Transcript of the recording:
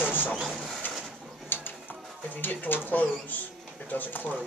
Someone. If you hit door close, it doesn't close.